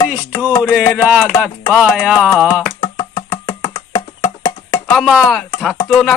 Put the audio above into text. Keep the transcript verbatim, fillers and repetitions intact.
নিষ্ঠুরের আঘাত পায়া। আমার থাকতো না।